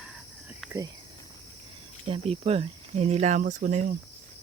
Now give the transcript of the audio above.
Okay. Yan people, inilamos ko na yung